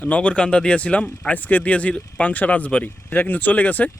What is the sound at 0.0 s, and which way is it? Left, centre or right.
Speech, centre.